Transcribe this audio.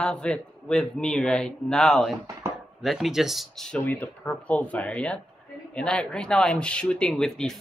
Have it with me right now, and let me just show you the purple variant. And right now I'm shooting with the